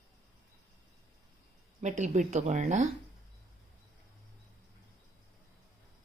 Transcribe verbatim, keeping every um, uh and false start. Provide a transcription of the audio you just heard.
Metal bead ತೊಗೊಳ್ಳೋಣ.